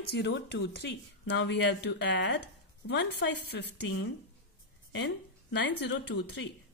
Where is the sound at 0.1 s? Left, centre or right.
Left.